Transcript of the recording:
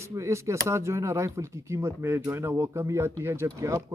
इसके साथ जो है ना राइफल की कीमत में जो है ना वो कमी आती है, जबकि आपको।